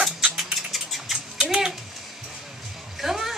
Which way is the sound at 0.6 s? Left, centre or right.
Centre.